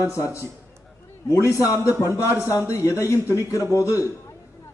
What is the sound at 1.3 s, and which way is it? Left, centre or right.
A man's voice, left.